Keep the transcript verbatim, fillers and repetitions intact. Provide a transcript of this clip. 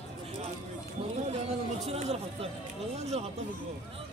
والله أنا المكسور انزل احطها، والله انزل احطها في الجول.